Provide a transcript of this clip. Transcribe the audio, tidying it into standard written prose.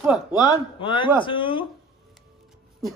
One, One, two.